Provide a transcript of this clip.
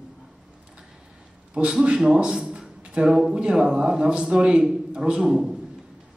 Poslušnost, kterou udělala navzdory rozumu.